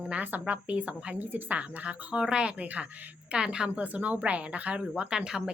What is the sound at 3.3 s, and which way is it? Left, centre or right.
Speech, centre.